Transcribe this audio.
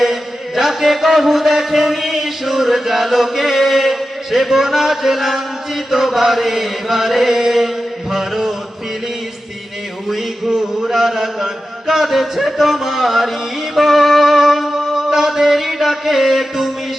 যাকে কভু দেখেনি সূর্যালোকে, সে বোনাজ লাঞ্ছিত বারে বারে। ভারত ফিলিস্তিনে উইঘুর আরাকান কাঁদেছে তোমারই বোন, তাদেরই ডাকে তুমি।